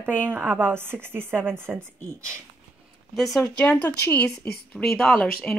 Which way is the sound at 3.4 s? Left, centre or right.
Left.